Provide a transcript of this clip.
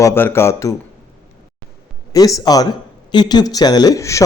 ওয়াবারকাতু। SR YouTube চ্যানেলে।